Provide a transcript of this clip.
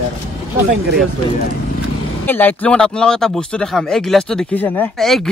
कितना फाइन करे आपको यार? এই লাইটলুমত আপোনালোকক এটা বস্তু দেখাম। এই গিলাচটো দেখিছেনে? এই।